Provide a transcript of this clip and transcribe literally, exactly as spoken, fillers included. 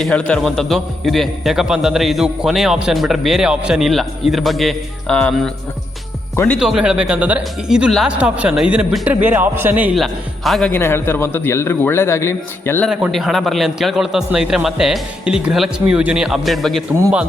ಹೇಳ್ತಾ ಇರುವಂಥದ್ದು ಇದು. ಯಾಕಪ್ಪ ಅಂತಂದರೆ ಇದು ಕೊನೆಯ ಆಪ್ಷನ್ ಬಿಟ್ಟರೆ ಬೇರೆ ಆಪ್ಷನ್ ಇಲ್ಲ. ಇದ್ರ ಬಗ್ಗೆ ಆಮ್, ಖಂಡಿತವಾಗ್ಲೂ ಹೇಳಬೇಕಂತಂದರೆ ಇದು ಲಾಸ್ಟ್ ಆಪ್ಷನ್, ಇದನ್ನು ಬಿಟ್ಟರೆ ಬೇರೆ ಆಪ್ಷನ್ನೇ ಇಲ್ಲ. ಹಾಗಾಗಿ ನಾನು ಹೇಳ್ತಾ ಇರುವಂಥದ್ದು ಎಲ್ರಿಗೂ ಒಳ್ಳೇದಾಗಲಿ, ಎಲ್ಲರ ಅಕೌಂಟಿಗೆ ಹಣ ಬರಲಿ ಅಂತ ಕೇಳ್ಕೊಳ್ತಾ ಸ್ನೇಹಿತರೆ. ಮತ್ತೆ ಇಲ್ಲಿ ಗೃಹಲಕ್ಷ್ಮಿ ಯೋಜನೆ ಅಪ್ಡೇಟ್ ಬಗ್ಗೆ ತುಂಬ.